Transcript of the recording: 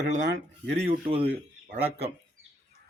தான் எரியூட்டுவது வழக்கம்.